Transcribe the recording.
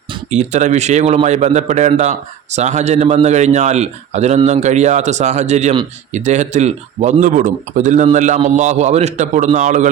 ഇത്തരം വിഷയങ്ങളുമായി ബന്ധപ്പെടേണ്ട സാഹചര്യം വന്നു കഴിഞ്ഞാൽ അതിനൊന്നും കഴിയാത്ത സാഹചര്യം ഇദ്ദേഹത്തിൽ വന്നുപെടും. അപ്പോൾ ഇതിൽ നിന്നെല്ലാം അള്ളാഹു അവനിഷ്ടപ്പെടുന്ന ആളുകൾ.